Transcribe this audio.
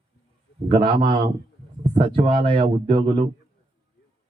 గ్రామ సచివాలయ ఉద్యోగులు.